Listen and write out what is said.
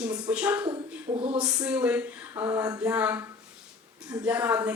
Ми спочатку оголосили для радників.